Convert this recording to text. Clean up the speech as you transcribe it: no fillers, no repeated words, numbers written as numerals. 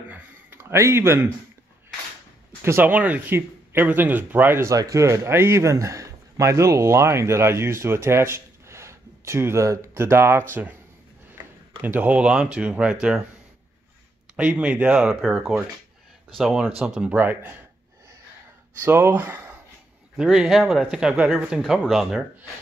I even, because I wanted to keep everything as bright as I could, I even, my little line that I used to attach to the docks and to hold on to right there, I even made that out of paracord because I wanted something bright. So there you have it. I think I've got everything covered on there.